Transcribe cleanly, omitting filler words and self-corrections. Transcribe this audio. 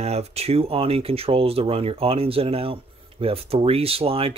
Have two awning controls to run your awnings in and out. We have three slide